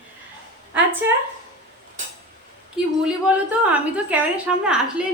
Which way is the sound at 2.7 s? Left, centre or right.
Centre.